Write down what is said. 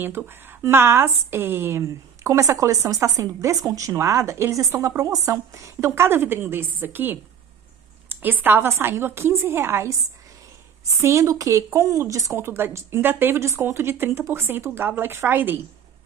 Mas, como essa coleção está sendo descontinuada, eles estão na promoção. Então, cada vidrinho desses aqui estava saindo a R$ 15, sendo que com o desconto, ainda teve o desconto de 30% da Black Friday.